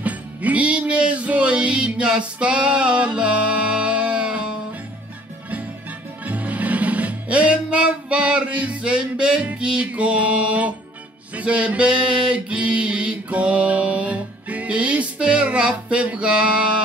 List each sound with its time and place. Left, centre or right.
0.0 s music: right
6.2 s music: right
11.3 s a sound: right